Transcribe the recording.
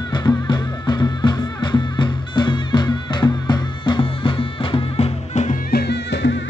(no speech)